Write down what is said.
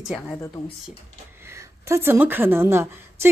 捡来的东西，它怎么可能呢？这。